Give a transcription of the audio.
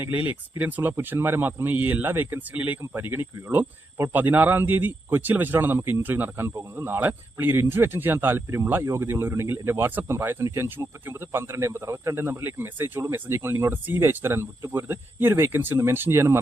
മേഖലയിൽ എക്സ്പീരിയൻസ് ഉള്ള പുരുഷന്മാരെ മാത്രമേ ഈ എല്ലാ വേക്കൻസികളിലേക്കും പരിഗണിക്കുകയുള്ളൂ. അപ്പോൾ 16-ാം തീയതി കൊച്ചിയിൽ വെച്ചിട്ടാണ് നമുക്ക് ഇന്റർവ്യൂ നടക്കാൻ പോകുന്നത് നാളെ. അപ്പോൾ ഈ ഒരു ഇന്റർവ്യൂ അറ്റൻഡ് ചെയ്യാൻ താല്പര്യമുള്ള യോഗ്യതയുള്ളവരുണ്ടെങ്കിൽ എന്റെ വാട്സ്ആപ്പ് നമ്പറായ 9539128062 നമ്പറിലേക്ക് മെസ്സേജ് ചെയ്തോളൂ. മെസ്സേജ് അയക്കുമ്പോൾ നിങ്ങളുടെ CV അയച്ചു തരാൻ വിട്ടുപോകരുത്. ഈ ഒരു വേക്കൻസി ഒന്ന് മെൻഷൻ ചെയ്യാനും.